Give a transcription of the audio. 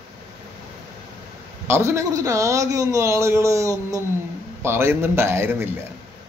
അർജുനെ കുറിച്ചിട്ട് ആദ്യമൊന്നും ആളുകൾ ഒന്നും പറയുന്നുണ്ടായിരുന്നില്ല.